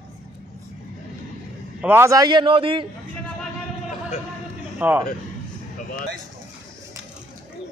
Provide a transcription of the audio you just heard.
आवाज आई है know the? हाँ।